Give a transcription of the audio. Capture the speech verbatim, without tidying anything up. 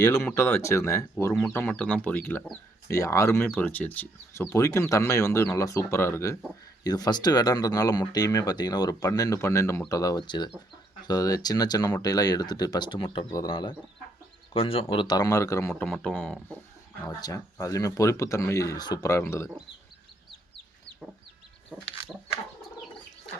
ஏழு முட்டை தான் வச்சுருந்தேன். ஒரு முட்டை மட்டும் தான் பொரிக்கல, இது யாருமே பொரிச்சிருச்சு. ஸோ பொரிக்கும் தன்மை வந்து நல்லா சூப்பராக இருக்குது. இது ஃபஸ்ட்டு விடன்றதுனால முட்டையுமே பார்த்திங்கன்னா ஒரு பன்னெண்டு பன்னெண்டு முட்டை தான் வச்சுது. ஸோ அது சின்ன சின்ன முட்டையெல்லாம் எடுத்துகிட்டு ஃபஸ்ட்டு முட்டைன்றதுனால கொஞ்சம் ஒரு தரமாக இருக்கிற முட்டை மட்டும் நான் வச்சேன். அதுலேயுமே பொரிப்புத்தன்மை சூப்பராக இருந்தது.